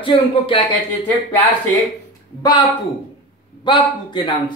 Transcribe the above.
बच्चे उनको क्या कहते थे प्यार से? बापू, बापू के नाम।